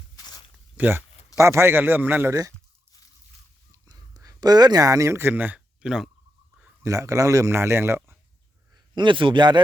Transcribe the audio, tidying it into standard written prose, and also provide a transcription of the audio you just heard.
เพีย ป่าไผ่ก็เริ่มนั่นแล้วเด้ เปิดหญ้านี่มันขึ้นนะพี่น้อง นี่ล่ะกำลังเริ่มหน้าแล้งแล้ว มึงอย่าสูบยาเด้อ